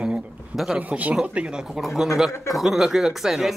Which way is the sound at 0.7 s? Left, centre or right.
Right.